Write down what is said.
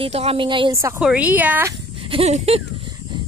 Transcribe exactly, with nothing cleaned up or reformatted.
Dito kami ngayon sa Korea.